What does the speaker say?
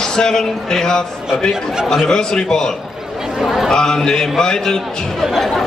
7, they have a big anniversary ball, and they invited.